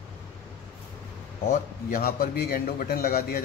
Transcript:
और यहाँ पर भी एक एंडो बटन लगा दिया।